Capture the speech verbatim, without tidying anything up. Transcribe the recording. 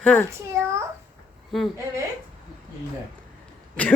Açıyor. Evet. İğne.